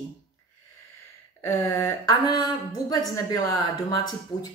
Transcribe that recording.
Anna vůbec nebyla domácí.